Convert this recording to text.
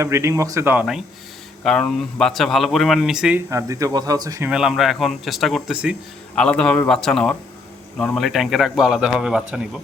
Breeding বক্সে দেওয়া নাই, কারণ বাচ্চা ভালো পরিমাণ নিছি। আর দ্বিতীয় কথা হচ্ছে ফিমেল আমরা এখন চেষ্টা করতেছি আলাদাভাবে বাচ্চা নেওয়ার। নর্মালি ট্যাঙ্কে রাখবো, আলাদাভাবে বাচ্চা নিব।